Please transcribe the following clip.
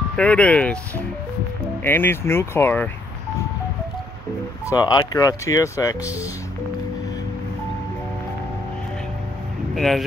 Here it is, Andy's new car. It's an Acura TSX. And as